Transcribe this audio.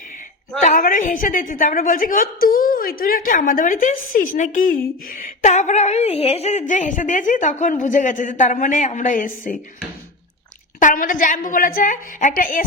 তারপরে হেসে দিচ্ছি, তারপরে বলছে কি ও তুই তুই একটা আমাদের বাড়িতে এসেছিস নাকি? তারপরে আমি হেসে যে হেসে দিয়েছি, তখন বুঝে গেছে যে তার মানে আমরা এসেছি। তার মধ্যে জাম্বু বলেছে একটা।